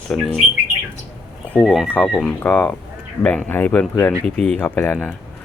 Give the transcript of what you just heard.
ตัวนี้ คู่ของเขาผมก็แบ่งให้เพื่อนๆพี่ๆเขาไปแล้วนะ